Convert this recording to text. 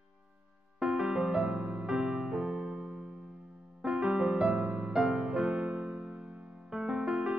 (no speech)